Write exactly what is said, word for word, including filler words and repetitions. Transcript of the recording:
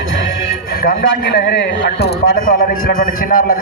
గంగాకి లహరే అంటూ పాటతో అలరించినటువంటి చిన్నారులకు.